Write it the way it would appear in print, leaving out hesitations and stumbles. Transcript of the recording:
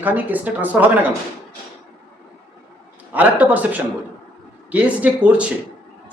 সেখানে কেসটা ট্রান্সফার হবে না কেন? আর একটা পারসেপশন বলি, কেস যে করছে।